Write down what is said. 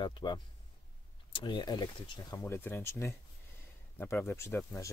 Światła, elektryczny hamulec ręczny. Naprawdę przydatna rzecz.